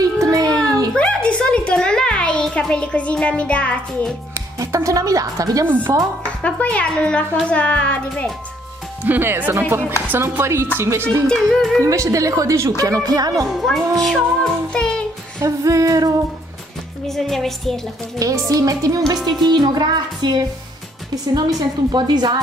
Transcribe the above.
Whitney. Però di solito non hai i capelli così inamidati. È tanto inamidata, vediamo un po'. Ma poi hanno una cosa diversa. Sono un po' ricci invece delle code giù, piano piano. Guanciotte. Oh, è vero. Bisogna vestirla così. Eh sì, mettimi un vestitino, grazie. Che se no mi sento un po' a disagio.